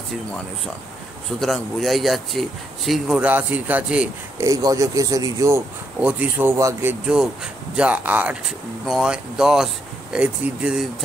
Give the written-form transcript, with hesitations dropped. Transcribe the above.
মানুষ হন। সুতরাং বোঝাই যাচ্ছে সিংহ রাশির কাছে এই গজকেশরী যোগ অতি সৌভাগ্যের যোগ, যা 8, 9, 10 এই তিনটে দিন।